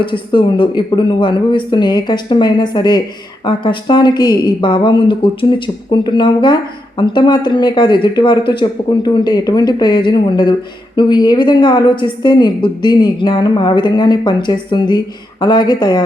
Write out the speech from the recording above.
ఆలోచిస్తూ ఉండు. ఇప్పుడు నువ్వు అనుభవిస్తున్న ఏ కష్టమైనా సరే ఆ కష్టానికి ఈ బాబా ముందు కూర్చుని చెప్పుకుంటున్నావుగా, అంత మాత్రమే కాదు, ఎదుటి వారితో చెప్పుకుంటూ ఉంటే ఎటువంటి ప్రయోజనం ఉండదు. నువ్వు ఏ విధంగా ఆలోచిస్తే నీ బుద్ధి, నీ జ్ఞానం ఆ విధంగానే పనిచేస్తుంది, అలాగే తయారు.